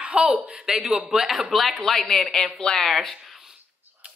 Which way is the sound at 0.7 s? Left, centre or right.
Centre.